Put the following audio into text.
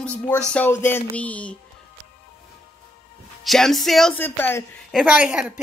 More so than the gem sales if I had to pick.